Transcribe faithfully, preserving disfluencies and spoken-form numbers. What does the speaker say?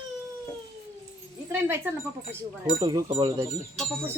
इकडे बाई, चल ना पप्पा पशी उभा. फोटो घेऊ का बाळूदाजी? पप्पा पशी.